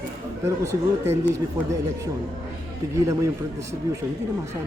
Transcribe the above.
Pero kung siguro 10 days before the election, pigilan mo yung print distribution, hindi na masabi.